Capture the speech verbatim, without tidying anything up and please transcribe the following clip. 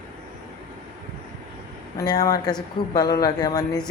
মানে আমার কাছে খুব ভালো লাগে আমার নিজে।